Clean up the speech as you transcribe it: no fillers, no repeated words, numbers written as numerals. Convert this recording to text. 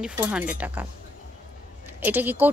400 টাকা। এটা কি?